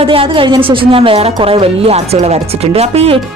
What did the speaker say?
അത് കഴിഞ്ഞതിന് ശേഷം ഞാൻ വേറെ കുറെ വലിയ ആർച്ചുകൾ വരച്ചിട്ടുണ്ട്. അപ്പോൾ ഈ